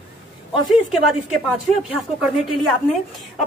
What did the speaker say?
और फिर इसके बाद इसके पांचवें अभ्यास को करने के लिए आपने।